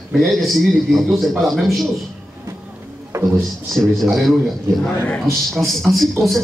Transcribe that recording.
Mais il y a des séries de guérisons, ce n'est pas la même chose. There was series of Alléluia. Healing. En ce qui concerne